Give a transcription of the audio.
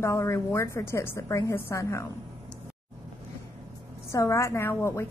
Reward for tips that bring his son home. So right now what we